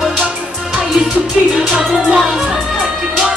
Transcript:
I used to be your number one.